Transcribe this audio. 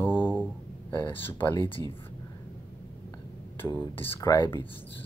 No superlative to describe it.